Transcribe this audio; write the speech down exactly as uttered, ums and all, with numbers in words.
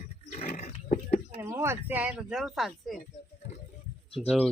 અને મોજ છે, આ તો જલસા જ છે. જરૂર.